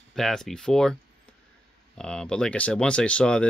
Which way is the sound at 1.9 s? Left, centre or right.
Centre.